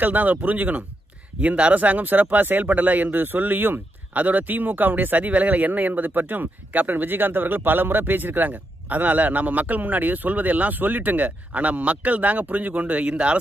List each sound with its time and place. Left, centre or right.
0.0 s speech: right